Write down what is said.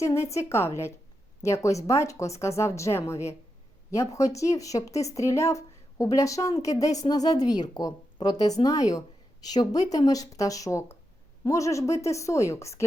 Не цікавлять. Якось батько сказав Джемові: "Я б хотів, щоб ти стріляв у бляшанки десь на задвірку, проте знаю, що битимеш пташок. Можеш бити сойок, скільки